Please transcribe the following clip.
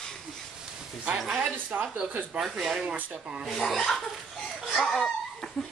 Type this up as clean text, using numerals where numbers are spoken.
I had to stop though because Barkley, I didn't want to step on him. Uh-oh.